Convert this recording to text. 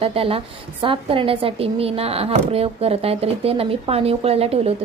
त्याला साफ करण्यासाठी मी ना हा प्रयोग करत आहे. तर इथे ना मी पाणी उकळायला ठेवलं होतं.